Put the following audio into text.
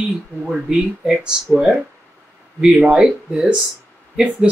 over dx square. We write this if the